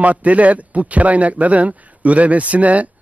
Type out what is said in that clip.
Maddeler bu kelaynakların üremesine